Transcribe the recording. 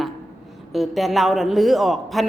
แต่เราน่ะรื้อออก